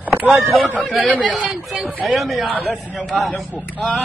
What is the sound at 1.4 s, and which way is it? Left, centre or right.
Chatter, centre.